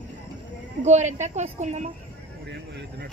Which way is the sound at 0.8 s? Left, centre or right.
Right.